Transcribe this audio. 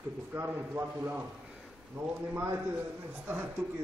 Като вкарвам това коляно. Много внимавайте да не остане тук.